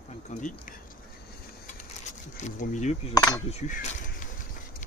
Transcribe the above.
Candy. J'ouvre au milieu puis je pose dessus.